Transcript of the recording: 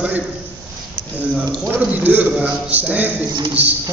Favor. And what do we do about staffing these